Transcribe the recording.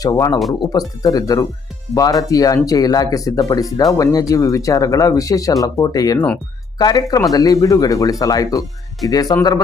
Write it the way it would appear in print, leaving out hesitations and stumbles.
ಚವ್ಹಾಣ್ ಅವರು ಉಪಸ್ಥಿತರಿದ್ದರು. ಭಾರತೀಯ ಅಂಚೆ ಇಲಾಖೆ ಸಿದ್ಧಪಡಿಸಿದ ವನ್ಯಜೀವಿ ವಿಚಾರಗಳ ವಿಶೇಷ ಲಕೋಟೆಯನ್ನು ಕಾರ್ಯಕ್ರಮದಲ್ಲಿ ಬಿಡುಗಡೆಗೊಳಿಸಲಾಯಿತು. ಇದೇ ಸಂದರ್ಭ.